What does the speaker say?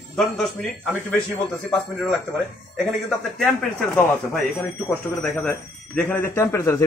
ধরেন 10 মিনিট, আমি একটু বেশি বলতেছি, 5 মিনিটও লাগতে পারে। এখানে কিন্তু আপনার টেম্পারেচার দেওয়া আছে ভাই, এখানে একটু কষ্ট করে দেখা যায় যে এখানে যে টেম্পারেচার আছে।